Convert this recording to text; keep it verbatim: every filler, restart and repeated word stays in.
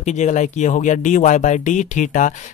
कीजिएगा, लाइक ये हो गया d y by d theta।